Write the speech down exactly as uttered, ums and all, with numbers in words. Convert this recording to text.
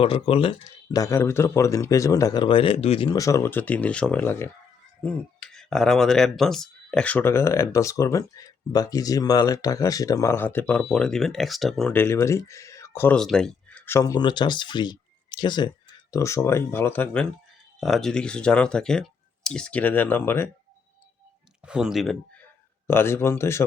Order করলে ঢাকার ভিতরে পরের দিন পেয়ে যাবেন, ঢাকার বাইরে দুই দিন বা সর্বোচ্চ তিন দিন সময় লাগে। হুম আর আমাদের অ্যাডভান্স একশো টাকা অ্যাডভান্স করবেন, বাকি যে মালের টাকা সেটা মাল হাতে পাওয়ার পরে দিবেন। এক্সট্রা কোনো ডেলিভারি খরচ নাই, সম্পূর্ণ চার্জ ফ্রি, ঠিক আছে? তো সবাই ভালো থাকবেন। আর যদি কিছু জানার থাকে স্ক্রিনে দেওয়ার নাম্বারে ফোন দিবেন। তো আজ এই পর্যন্তই। সব।